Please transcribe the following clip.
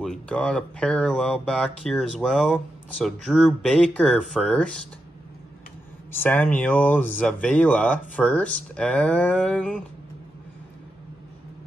We got a parallel back here as well. So Drew Baker first, Samuel Zavela first, and